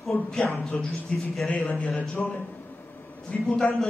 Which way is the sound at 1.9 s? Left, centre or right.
Centre.